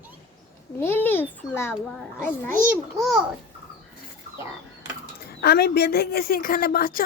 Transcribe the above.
Lily flower. I like both. আমি বেঁধে গেছি এখানে, বাঁচাও।